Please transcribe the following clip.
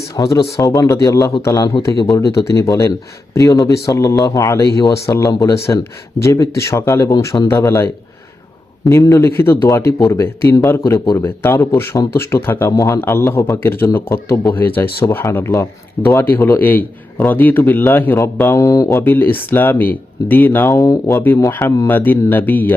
হযরত সাওবান রাদিয়াল্লাহু তাআলা আনহু থেকে বর্ণিত, তিনি বলেন, প্রিয় নবী সাল্লাল্লাহু আলাইহি ওয়াসাল্লাম বলেছেন, যে ব্যক্তি সকাল এবং সন্ধ্যাবেলায় নিম্নলিখিত দোয়াটি পড়বে, তিনবার করে পড়বে, তার উপর সন্তুষ্ট থাকা মহান আল্লাহ পাকের জন্য কর্তব্য হয়ে যায়। সুবহানাল্লাহ। দোয়াটি হলো এই: রদিতু বিল্লাহি রব্বাউ ওয়াবিল ইসলামি দীনাও ওয়াবি মুহাম্মাদিন নাবিয়্যা।